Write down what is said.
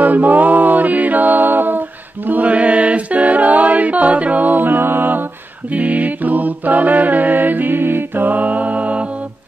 Morirà, tu resterai padrona di tutta l'eredità.